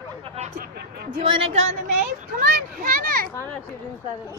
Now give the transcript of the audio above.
Do you want to go in the maze? Come on, Hannah. Hannah, she's inside of